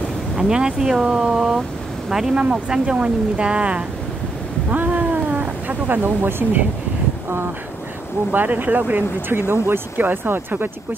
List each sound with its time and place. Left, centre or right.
0.4 s speech: centre
4.6 s a sound: right
8.3 s speech: right
9.3 s speech: right